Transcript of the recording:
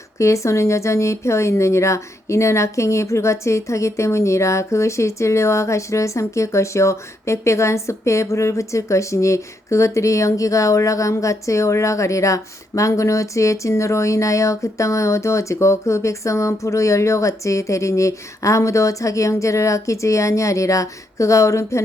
그의 손은 여전히 펴 있느니라. 이는 악행이 불같이 타기 때문이라. 그것이 찔레와 가시를 삼킬 것이요 빽빽한 숲에 불을 붙일 것이니 그것들이 연기가 올라감같이 올라가리라. 만군의 주의 진노로 인하여 그 땅은 어두워지고 그 백성은 불의 연료같이 되리니 아무도 자기 형제를 아끼지 아니하리라. 그가 오른편.